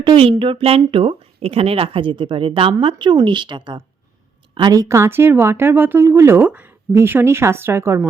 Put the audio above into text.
Indoor প্ল্যান্টও এখানে রাখা যেতে পারে, দাম মাত্র 19 টাকা। আর এই কাঁচের ওয়াটার বোতলগুলো ভীষণই সাশ্রয়কর।